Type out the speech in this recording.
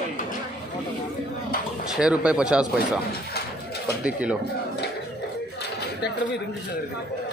6 रुपये 50 पैसा प्रति किलो.